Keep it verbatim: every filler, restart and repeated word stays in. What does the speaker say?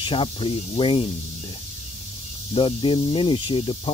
Sharply waned. The diminished.